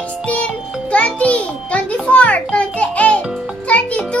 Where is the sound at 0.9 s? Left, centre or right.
Left.